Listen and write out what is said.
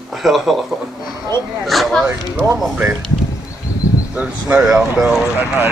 Ja, vad glad man blir. Det är snöande och.